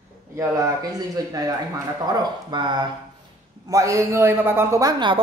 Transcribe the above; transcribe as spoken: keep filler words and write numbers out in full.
Bây giờ là cái dung dịch này là anh Hoàng đã có rồi, và mọi người và bà con cô bác nào có.